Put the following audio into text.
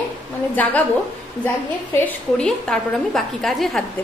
মানে জাগাবো, জাগিয়ে ফ্রেশ করিয়ে তারপর আমি বাকি কাজে হাত দেবো।